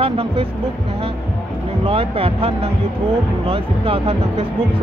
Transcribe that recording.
ท่านทาง Facebook นะฮะ108 ท่านทาง YouTube 119 ท่านทาง Facebook.